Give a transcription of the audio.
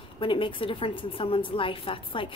When it makes a difference in someone's life, that's like